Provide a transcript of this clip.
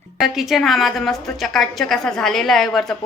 Kitchen हा माझा मस्त चकाचक असा झालेला आहे. वरचा.